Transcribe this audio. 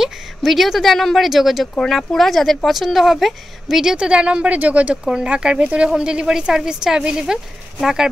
ভিডিওতে দেওয়া নম্বরে যোগাযোগ করুন। আপুরা যাদের পছন্দ হবে ভিডিওতে দেওয়া নম্বরে যোগাযোগ করুন। ঢাকার ভেতরে হোম ডেলিভারি সার্ভিসটা অ্যাভেলেবেল, ঢাকার।